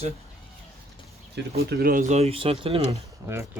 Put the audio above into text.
Tripodu biraz daha yükseltelim mi? Ayakları.